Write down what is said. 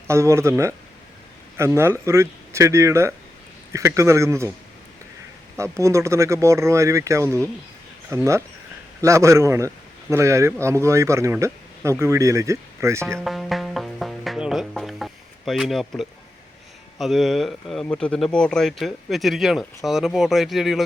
അതുപോലെ തന്നെ എന്നാൽ ഒരു ചെടിയുടെ ഇഫക്റ്റ് നൽകുന്നതും പൂന്തോട്ടത്തിനൊക്കെ ബോർഡർ മാതിരി വെക്കാവുന്നതും എന്നാൽ ലാഭകരമാണ് എന്നുള്ള കാര്യം ആമുഖമായി പറഞ്ഞുകൊണ്ട് നമുക്ക് വീഡിയോയിലേക്ക് പ്രവേശിക്കാം. ഇതാണ് പൈനാപ്പിൾ. അത് മുറ്റത്തിന്റെ ബോർഡറായിട്ട് വെച്ചിരിക്കുകയാണ്. സാധാരണ ബോർഡറായിട്ട് ചെടികളൊക്കെ.